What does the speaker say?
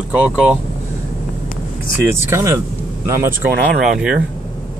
Coco. See, it's kind of not much going on around here.